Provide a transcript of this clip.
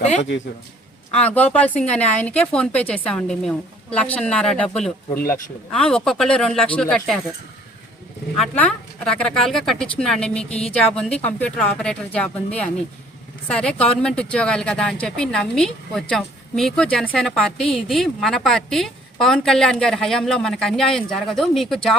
ఎంత చేశారు? గోపాల్ సింగ్ అనే ఆయనకే ఫోన్ పే చేసామండి మేము 1.5 లక్షలు డబ్బులు. 2 లక్షలు. ఒక్కొక్కళ్ళు 2 లక్షలు కట్టారు. అట్లా రకరకాలుగా కట్టించుకున్నాండి. మీకు ఈ జాబ్ ఉంది, computer operator job ఉంది అని. సరే గవర్నమెంట్ ఉద్యోగాలు కదా అని చెప్పి నమ్మి వచ్చాం. మీకు జనసేన పార్టీ, ఇది మన పార్టీ, పవన్ కళ్యాణ్ గారి హయాంలో మనకు అన్యాయం జరగదు, మీకు జాబ్.